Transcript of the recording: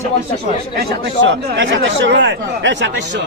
2700, 2700, 2700।